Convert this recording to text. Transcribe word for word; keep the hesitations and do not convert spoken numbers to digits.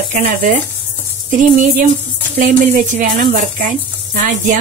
വറുക്കണത്. ഇത്തിരി മീഡിയം ഫ്ലെയിമിൽ വെച്ച് വേണം വറുക്കാൻ. ആദ്യം.